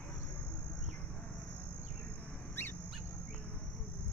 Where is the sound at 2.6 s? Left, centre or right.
Left.